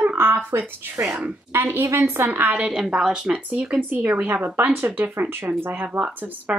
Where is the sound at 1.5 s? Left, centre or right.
Right.